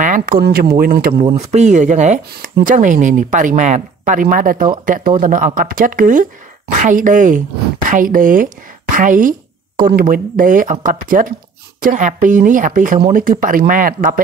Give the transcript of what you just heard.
ត្រគុណជាមួយនឹងចំនួនស្ពាអញ្ចឹងហ៎។ អញ្ចឹងនេះបរិមាត្រដែលតកតទៅនឹងអង្កត់ផ្ចិតគឺផៃ d ផៃ d ផៃគុណជាមួយ d អង្កត់ផ្ចិត។ អញ្ចឹងអាពីរនេះ អាពីរខាងមុខនេះគឺបរិមាត្រ ដល់ពេល